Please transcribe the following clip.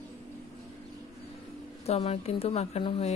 তো আমার কিন্তু মাখানো হয়ে